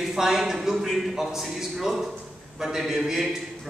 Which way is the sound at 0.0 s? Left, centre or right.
Centre.